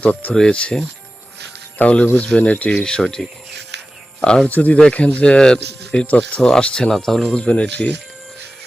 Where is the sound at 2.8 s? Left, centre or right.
Centre.